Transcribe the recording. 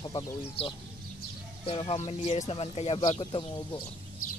Pag uwi ko. Pero how many years naman kaya bago tumubo?